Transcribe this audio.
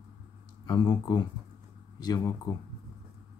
Âm vô cùng, dương vô cùng.